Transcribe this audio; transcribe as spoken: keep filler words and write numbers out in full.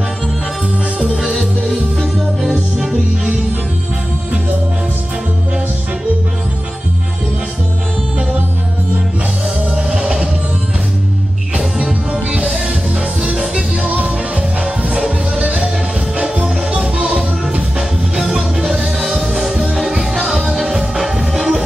Solo vete y deja de sufrir. Las palabras sobran, ¿qué más da? Nada va a cambiar. Y es que tú no pienses que yo soy talento por tu amor, me aguantaré hasta el final. Pero